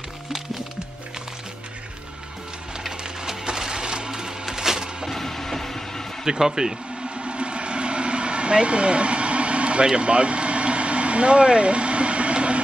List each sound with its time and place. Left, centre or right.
3.0 s a sound: right
5.0 s train: centre
6.2 s speech: centre
7.2 s vehicle: right